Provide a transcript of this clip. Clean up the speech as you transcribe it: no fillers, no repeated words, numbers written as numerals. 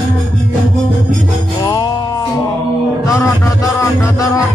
Oh, toron, toron, toron.